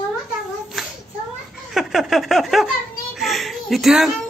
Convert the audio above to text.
Item.